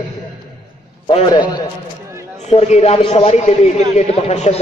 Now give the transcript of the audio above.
और स्वर्गीय राम सवारी देवी क्रिकेट महासंघ।